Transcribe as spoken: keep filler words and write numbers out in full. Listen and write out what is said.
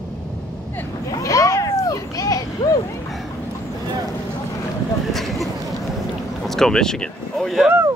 Yes, you did. Let's go Michigan. Oh yeah.